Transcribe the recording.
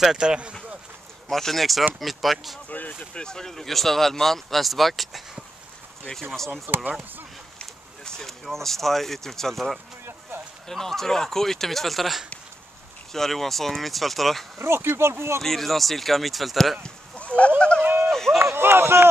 Mittfältare. Martin Ekström, mittback. Gustav Hellman, vänsterback. Erik Johansson, forward. Johannes Tai, yttermittfältare. Renato Rako, yttermittfältare. Pierre Johansson, mittfältare. Rocky Balboa! Liridon Silka, mittfältare.